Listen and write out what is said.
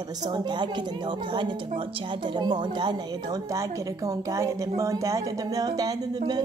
そんだけど no planet もちゃだら問題ないよ。どんだけど今回で問題でも。